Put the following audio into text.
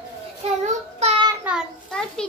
Jangan lupa nonton.